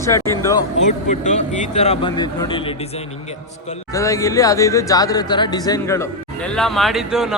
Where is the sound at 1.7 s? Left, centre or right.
Centre.